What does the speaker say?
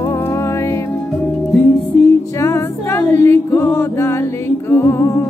Ты сейчас далеко-далеко.